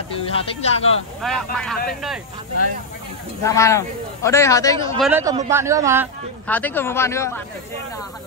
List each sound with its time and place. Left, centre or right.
0.3 s a man's voice: centre
1.2 s speech: centre
3.4 s a man's voice: centre
5.0 s a man's voice: centre
6.4 s a man's voice: centre